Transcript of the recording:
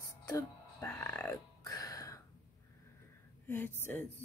The back. It's a